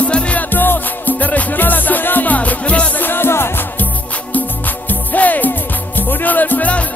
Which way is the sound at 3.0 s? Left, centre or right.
Left.